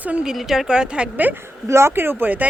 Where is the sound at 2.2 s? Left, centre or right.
Right.